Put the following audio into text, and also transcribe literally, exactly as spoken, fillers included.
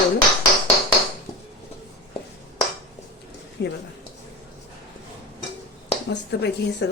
हे बघा, मस्तपैकी हे सगळं.